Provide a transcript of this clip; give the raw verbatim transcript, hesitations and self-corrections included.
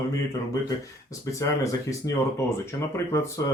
Вміють робити спеціальні захисні ортози. Чи, наприклад,